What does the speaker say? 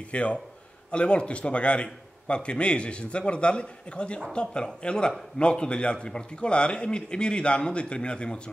Che ho, alle volte sto magari qualche mese senza guardarli e quando dico, no, però, e allora noto degli altri particolari e mi ridanno determinate emozioni.